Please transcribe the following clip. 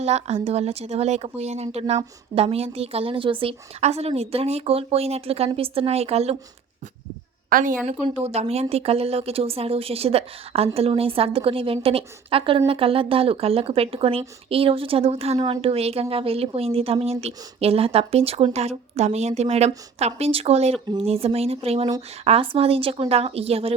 అందువల్ల చదవలేకపోయానంటున్నా దమయంతి కళ్ళను చూసి అసలు నిద్రనే కోల్పోయినట్లు కనిపిస్తున్నాయి కళ్ళు అని అనుకుంటూ దమయంతి కళ్ళల్లోకి చూశాడు శశిధర్. అంతలోనే సర్దుకుని వెంటనే అక్కడున్న కళ్ళద్దాలు కళ్ళకు పెట్టుకొని ఈరోజు చదువుతాను అంటూ వేగంగా వెళ్ళిపోయింది దమయంతి. ఎలా తప్పించుకుంటారు దమయంతి మేడం? తప్పించుకోలేరు. నిజమైన ప్రేమను ఆస్వాదించకుండా ఎవరు.